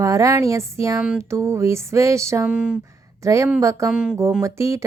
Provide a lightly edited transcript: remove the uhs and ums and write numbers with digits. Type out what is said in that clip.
વારાણસ્યામ તુ વિશ્વેશમ ત્રયંબકમ ગોમતી.